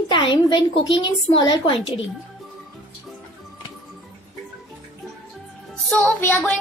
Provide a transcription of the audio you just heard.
Time when cooking in smaller quantity. So we are going